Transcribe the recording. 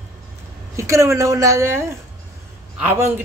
விக்ரம் என்ன பண்ணாங்க, அவங்க.